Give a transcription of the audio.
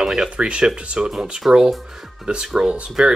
I only have 3 shipped, so it won't scroll, but this scrolls very,